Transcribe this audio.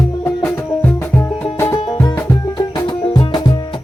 (no speech)